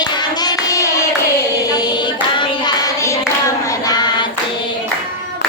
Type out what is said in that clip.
આંગણે રે ગંગા ને જમના છે.